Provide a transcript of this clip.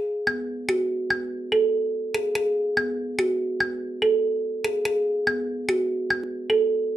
(no speech)